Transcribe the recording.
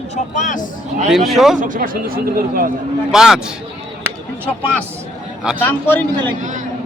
305। 305। 305। আচ্ছা। দাম করে নিবে লাগবে।